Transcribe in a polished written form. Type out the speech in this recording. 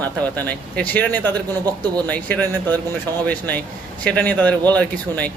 মাথা ব্যথা নাই, সেটা নিয়ে তাদের কোনো বক্তব্য নাই, সেটা নিয়ে তাদের কোনো সমাবেশ নাই, সেটা নিয়ে তাদের বলার কিছু নাই।